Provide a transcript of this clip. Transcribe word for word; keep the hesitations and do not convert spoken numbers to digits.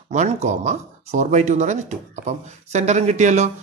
One comma four by two എന്ന് പറയുന്നത് to. അപ്പം സെൻറ്ററും കിട്ടിയല്ലോ.